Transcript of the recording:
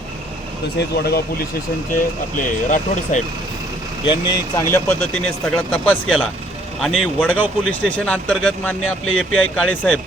तसेच वडगाव पोलीस स्टेशनचे आपले राठोड साहेब यांनी चांगल्या पद्धतीने सगळा तपास केला आणि वडगाव पोलीस स्टेशन अंतर्गत मान्य आपले API काळेसाहेब.